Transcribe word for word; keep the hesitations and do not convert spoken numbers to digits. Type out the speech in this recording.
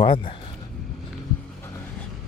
Ładny.